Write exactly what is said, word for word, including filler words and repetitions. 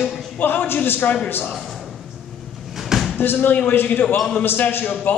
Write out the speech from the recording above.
Well, how would you describe yourself? There's a million ways you can do it. Well, I'm the mustachio.